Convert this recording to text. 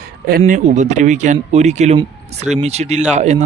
എന്നെ ഉപദ്രവിക്കാൻ ഒരിക്കലും ശ്രമിച്ചിട്ടില്ല എന്ന്.